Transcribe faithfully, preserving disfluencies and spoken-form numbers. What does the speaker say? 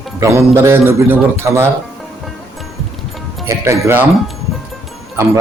ব্রাহ্মণবাড়িয়া নবীনগর থানার একটা গ্রাম। আমরা।